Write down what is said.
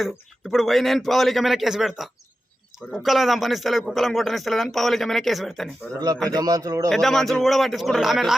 ఇప్పుడు పోయి నేను పవలిక మీద కేసు పెడతా. కుక్కలను సంపనిస్తలేదు, కుక్కలను కొట్టనిస్తలేదు అని పవలిక మీద కేసు పెడతాను. పెద్ద మనుషులు కూడా పట్టించుకుంటారు. ఆమె.